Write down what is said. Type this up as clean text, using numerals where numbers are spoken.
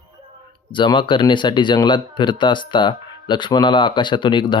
जमा करण्यासाठी जंगलात फिरत असता लक्ष्मणाला आकाशातून एक.